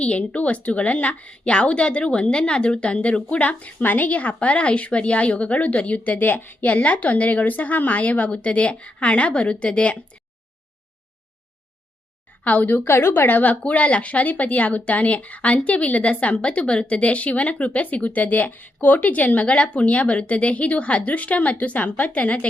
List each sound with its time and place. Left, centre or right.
0.0 s a woman's voice: left
12.5 s a woman's voice: left